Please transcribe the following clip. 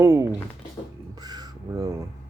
Oh, whatever.